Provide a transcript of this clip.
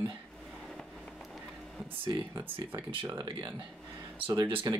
Let's see if I can show that again. So they're just going to